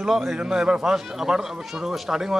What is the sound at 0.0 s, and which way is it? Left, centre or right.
Speech, centre.